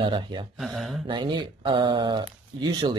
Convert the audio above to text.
Darah ya. Nah, ini usually.